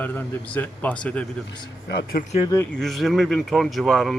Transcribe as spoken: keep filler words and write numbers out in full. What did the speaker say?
De bize bahsedebilir misin? Ya Türkiye'de yüz yirmi bin ton civarında.